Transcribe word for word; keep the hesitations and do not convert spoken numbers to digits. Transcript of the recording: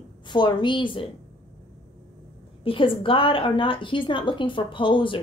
for a reason. Because God are not, he's not looking for posers.